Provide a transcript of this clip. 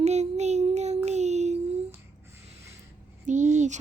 นี่